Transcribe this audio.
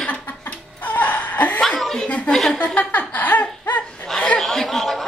Bye.